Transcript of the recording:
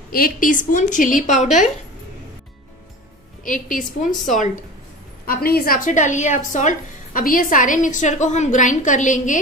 1 teaspoon chilli powder, 1 teaspoon salt, अपने हिसाब से डालिए आप सॉल्ट। अब ये सारे मिक्सचर को हम ग्राइंड कर लेंगे।